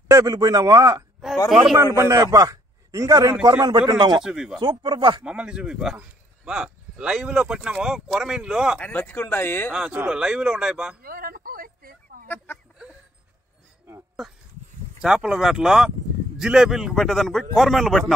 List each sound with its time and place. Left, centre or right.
0.1 s a man's voice: right
1.5 s a man's voice: centre
2.0 s a man's voice: right
3.9 s a man's voice: right
4.2 s speech: centre
4.6 s speech: right
5.2 s speech: centre
8.7 s speech: left
9.7 s speech: centre
14.2 s a man's voice: centre